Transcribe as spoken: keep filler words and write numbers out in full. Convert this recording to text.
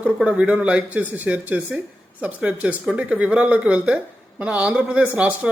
ఒక్కరు కూడా వీడియోను లైక్ చేసి, షేర్ చేసి, సబ్స్క్రైబ్ చేసుకోండి. ఇక వివరాల్లోకి వెళ్తే, మన ఆంధ్రప్రదేశ్ రాష్ట్ర.